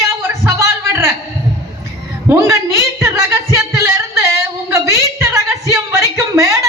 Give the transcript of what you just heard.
ஒரு சவால் விடுறேன். உங்க நீட்டு ரகசியத்திலிருந்து உங்க வீட்டு ரகசியம் வரைக்கும் மேடை.